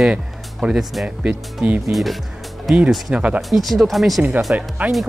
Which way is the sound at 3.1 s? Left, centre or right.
Right.